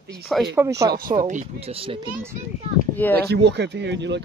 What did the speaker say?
It's probably quite cool. For people to slip into. Yeah. Like you walk over here and you're like,